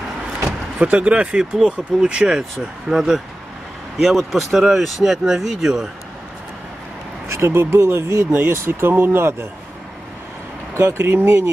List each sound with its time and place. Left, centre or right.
0.8 s speech: centre
7.2 s speech: right
8.3 s speech: right
10.8 s speech: right